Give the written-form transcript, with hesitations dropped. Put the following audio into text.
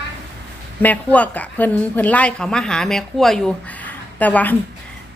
แม่ครัวกะเพิ่นไล่เขามาหาแม่ครัวอยู่ แต่ว่า